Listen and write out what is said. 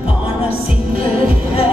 On a secret.